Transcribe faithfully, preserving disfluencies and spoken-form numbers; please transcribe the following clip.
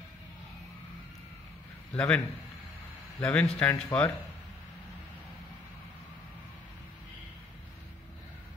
Eleven. Eleven stands for.